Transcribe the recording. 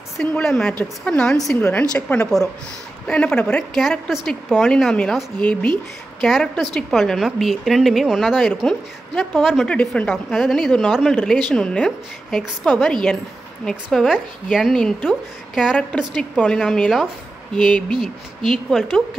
Singular மேட்ரிக்ஸாக நான் சிங்குலரான்னு check பண்ண போகிறோம். நான் என்ன பண்ண போகிறேன்? Characteristic polynomial of AB, characteristic polynomial of B ரெண்டுமே ஒன்றா தான் இருக்கும். இல்லை பவர் மட்டும் டிஃப்ரெண்ட் ஆகும். அதாவது இது ஒரு நார்மல் ரிலேஷன் ஒன்று. X power n into characteristic polynomial of AB equal to.